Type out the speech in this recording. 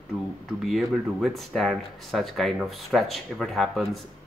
to be able to withstand such kind of stretch if it happens.